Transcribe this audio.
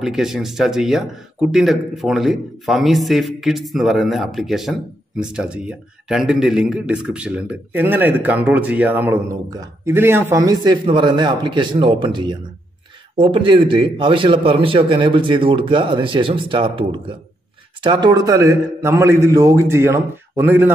Application install ചെയ്യുക. കുട്ടീന്റെ ഫോണിൽ ഫമി സേഫ് കിഡ്സ് എന്ന് പറയുന്ന ആപ്ലിക്കേഷൻ ഇൻസ്റ്റാൾ ചെയ്യുക. രണ്ടിന്റെ ലിങ്ക് ഡിസ്ക്രിപ്ഷനിലുണ്ട്. എങ്ങനെ ഇത് കൺട്രോൾ ചെയ്യുക നമ്മളൊന്ന് നോക്കുക. ഇതിൽ ഞാൻ ഫമി സേഫ് എന്ന് പറയുന്ന ആപ്ലിക്കേഷൻ ഓപ്പൺ ചെയ്യാണ്. ഓപ്പൺ ചെയ്തിട്ട് ആവശ്യമുള്ള പെർമിഷൻ ഒക്കെ എനേബിൾ ചെയ്ത് കൊടുക്കുക. അതിനുശേഷം സ്റ്റാർട്ട് കൊടുക്കുക. സ്റ്റാർട്ട് കൊടുത്താൽ നമ്മൾ ഇത് ലോഗിൻ ചെയ്യണം. ഒന്നുകിൽ.